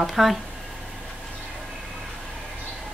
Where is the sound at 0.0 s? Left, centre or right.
Centre.